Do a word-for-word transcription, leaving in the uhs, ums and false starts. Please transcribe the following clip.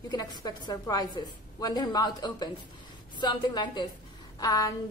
You can expect surprises when their mouth opens, something like this. And.